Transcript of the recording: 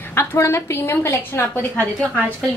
अब थोड़ा मैं प्रीमियम कलेक्शन आपको दिखा देती हूँ। आजकल।